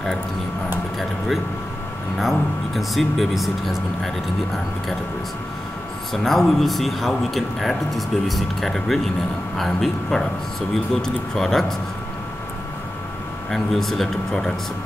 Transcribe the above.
Add the new RMB category, and now you can see baby seat has been added in the RMB categories. So now we will see how we can add this baby seat category in an RMB product. So we'll go to the products and we'll select a product. So